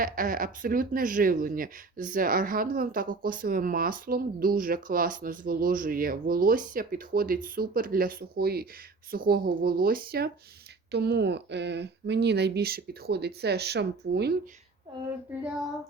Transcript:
Абсолютне живлення з аргановим та кокосовим маслом, дуже класно зволожує волосся, підходить супер для сухого волосся. Тому мені найбільше підходить це шампунь для.